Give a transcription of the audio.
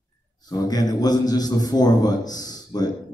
So again, it wasn't just the four of us, but